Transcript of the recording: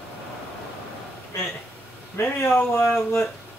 Maybe I'll let.